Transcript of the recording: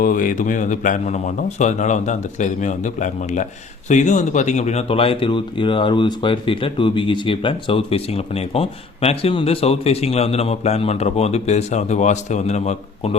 எதுவுமே வந்து பிளான் பண்ண மாட்டோம். ஸோ அதனால் வந்து அந்த இடத்துல எதுவுமே வந்து பிளான் பண்ணல. ஸோ இது வந்து பார்த்திங்க அப்படின்னா 960 ஸ்கொயர் ஃபீட்டில் 2 BHK plan south ஃபேஸிங்கில் பண்ணியிருக்கோம். மேக்ஸிமம் வந்து சவுத் ஃபேஸிங்கில் வந்து நம்ம பிளான் பண்ணுறப்போ வந்து பெருசாக வந்து வாஸ்து வந்து நம்ம கொண்டு